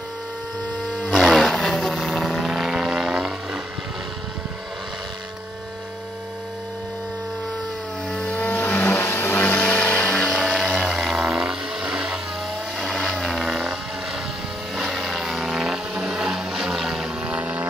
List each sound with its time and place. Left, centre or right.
0.9 s vehicle: centre
8.2 s vehicle: left
10.4 s vehicle: centre
12.7 s vehicle: centre
14.8 s a sound: centre
17.3 s vehicle: right